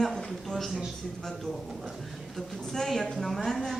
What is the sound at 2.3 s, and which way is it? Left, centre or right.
Speech, centre.